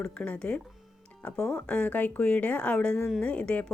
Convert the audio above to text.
കൊടുക്കുന്നത്. അപ്പോൾ കൈക്കുഴിയുടെ അവിടെ നിന്ന്.